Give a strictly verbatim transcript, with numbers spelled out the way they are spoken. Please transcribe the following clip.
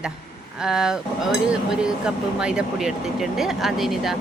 ഒരു ഒരു കപ്പ് മൈദപ്പൊടി എടുത്തിട്ടുണ്ട്. അതിനിതാ.